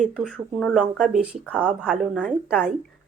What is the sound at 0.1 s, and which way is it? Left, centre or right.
Speech, centre.